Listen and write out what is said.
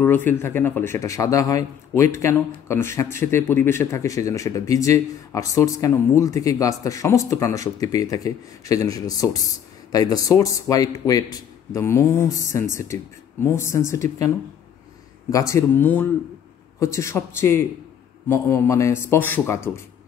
Chlorophyll থাকে না, ফলে সেটা সাদা হয়। ওয়েট কেন? কারণ স্যাঁতসেঁতে পরিবেশে থাকে, সেজন্য সেটা ভিজে। আর সোর্স কেন? মূল থেকে গাছ তার সমস্ত প্রাণশক্তি পেয়ে থাকে, সেজন্য সেটা সোর্স। তাই the source white wet, the most sensitive. Most sensitive কেন? গাছের মূল হচ্ছে সবচেয়ে মানে স্পর্শকাতর।